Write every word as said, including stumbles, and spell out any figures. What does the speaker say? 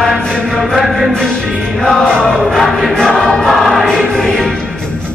In the record machine, oh, rock and roll party queen.